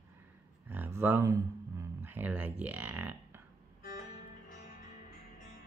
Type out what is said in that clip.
vâng hay là dạ.